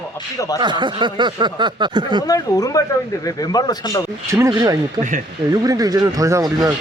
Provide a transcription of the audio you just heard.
앞뒤가 맞지 않은 상황이니까. 그리고 호날두 오른발잡인데 왜 왼발로 찬다고? 재밌는 그림 아닙니까? 네. 예, 이 그림도 이제는 더 이상 우리는.